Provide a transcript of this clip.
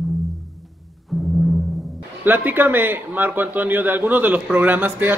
Platícame, Marco Antonio, de algunos de los programas que ha